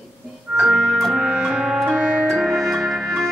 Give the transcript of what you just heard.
(no speech)